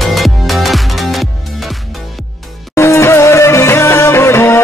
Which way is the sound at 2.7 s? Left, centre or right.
Left.